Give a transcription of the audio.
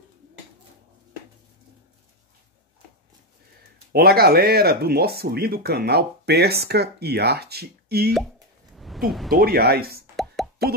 Olá galera do nosso lindo canal Pesca e Arte e Tutoriais. Tudo